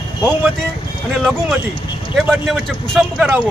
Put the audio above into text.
બહુમતી અને લઘુમતી એ બંને વચ્ચે કુસંપ કરાવવો.